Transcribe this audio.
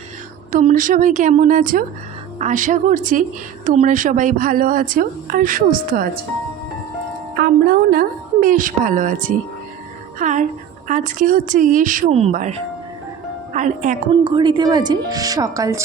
তোমরা সবাই কেমন আছো? আশা করছি তোমরা সবাই ভালো আছো আর সুস্থ আছো। আমরাও না বেশ ভালো আছি। আর আজকে হচ্ছে গিয়ে সোমবার, আর এখন ঘড়িতে বাজে সকাল।